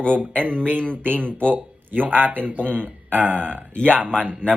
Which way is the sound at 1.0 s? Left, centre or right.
Right.